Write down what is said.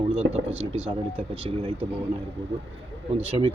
ಉಳಿದಂಥ ಫೆಸಿಲಿಟೀಸ್, ಆಡಳಿತ ಕಚೇರಿ, ರೈತ ಭವನ ಇರ್ಬೋದು, ಒಂದು ಶ್ರಮಿಕ.